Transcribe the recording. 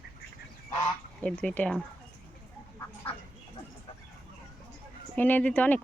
এই দুইটা। এই নদীতে অনেক।